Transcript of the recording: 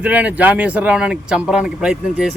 జామేశ్వరరావుని చంపడానికి ప్రయత్నం చేశారు.